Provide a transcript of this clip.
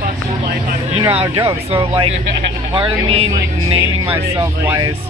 You know how it goes. So like, part of me naming myself YSC.